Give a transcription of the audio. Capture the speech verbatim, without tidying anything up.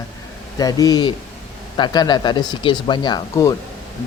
Jadi takkan dah tak ada sikit sebanyak kot.